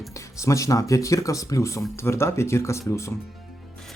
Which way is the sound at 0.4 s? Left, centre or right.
Left.